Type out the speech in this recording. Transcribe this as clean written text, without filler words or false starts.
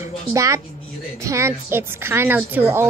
That tent, it's kind of too old.